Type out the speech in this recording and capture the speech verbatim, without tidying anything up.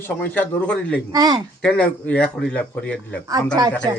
সমস্যা দূর করে দিলাম। হ্যাঁ। কেন ইয়া করিলাম, করিয়া দিলাম। আচ্ছা, আচ্ছা।